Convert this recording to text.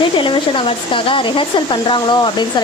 Television அவார்ட்ஸ்க்காக rehearsal பண்ணுறாங்களோ அப்படின்னு சொல்லி.